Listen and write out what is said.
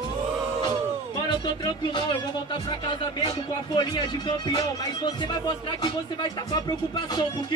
Mano, eu tô tranquilão, eu vou voltar pra casa mesmo com a folhinha de campeão. Mas você vai mostrar que você vai estar com a preocupação, porque